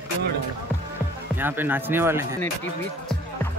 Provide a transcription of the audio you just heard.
यहाँ पे नाचने वाले हैं। बीच।